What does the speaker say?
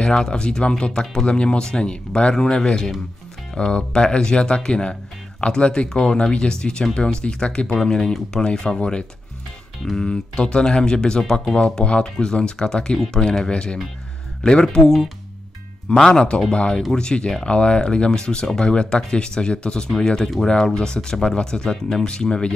Vyhrát a vzít vám to, tak podle mě moc není. Bayernu nevěřím, PSG taky ne. Atletico na vítězství Champions League taky podle mě není úplný favorit. Tottenham, že by zopakoval pohádku z loňska, taky úplně nevěřím. Liverpool má na to obhájit, určitě, ale Liga mistrů se obhajuje tak těžce, že to, co jsme viděli teď u Realu, zase třeba 20 let nemusíme vidět.